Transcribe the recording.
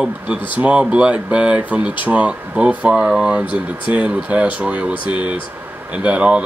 The small black bag from the trunk, both firearms, and the tin with hash oil was his, and that all the